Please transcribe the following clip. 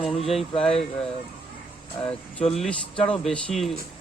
অনুযায়ী প্রায় 40টারও বেশি।